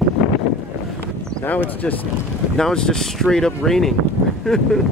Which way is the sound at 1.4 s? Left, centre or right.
Left.